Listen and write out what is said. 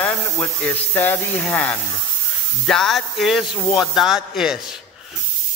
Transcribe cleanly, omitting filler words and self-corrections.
With a steady hand. That is what that is.